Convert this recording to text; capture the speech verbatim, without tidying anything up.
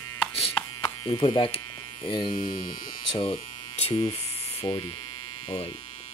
We put it back in till two forty or like.